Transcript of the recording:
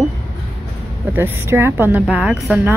With a strap on the back, so not